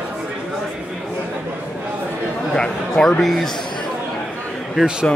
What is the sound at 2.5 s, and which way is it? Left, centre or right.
Speech, centre.